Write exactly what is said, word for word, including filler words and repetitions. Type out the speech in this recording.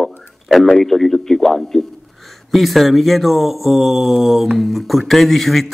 è merito di tutti quanti. Mister, mi chiedo oh, tredici.